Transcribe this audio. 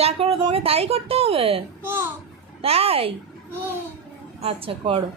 যা করো তোমাকে তাই করতে হবে? তাই? আচ্ছা করো।